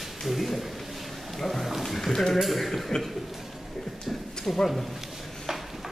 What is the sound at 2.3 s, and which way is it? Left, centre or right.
Speech, centre.